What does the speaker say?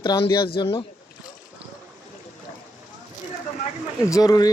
ত্রাণ দেওয়ার জন্য জরুরি।